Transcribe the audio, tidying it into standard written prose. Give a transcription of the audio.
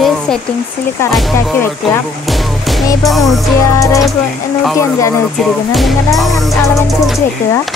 സെറ്റിങ്സിൽ കറക്റ്റാക്കി വെക്കുക. ഞാനിപ്പോൾ 106, 105 ആണ് വെച്ചിരിക്കുന്നത്. നിങ്ങളുടെ അളവനുസരിച്ച് വെക്കുക.